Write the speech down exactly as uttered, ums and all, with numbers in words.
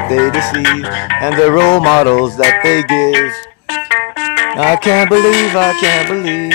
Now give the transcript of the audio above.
They deceive and the role models that they give. I can't believe, I can't believe.